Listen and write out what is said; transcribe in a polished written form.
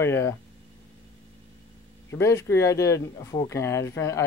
Yeah. So basically I did a full can. I